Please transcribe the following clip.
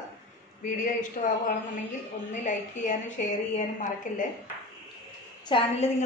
Video ഇഷ്ടമാവുകയാണെന്നുണ്ടെങ്കിൽ ഒന്ന് like ചെയ്യാനും share ചെയ്യാനും മറക്കില്ലേ. ചാനൽ നിങ്ങൾ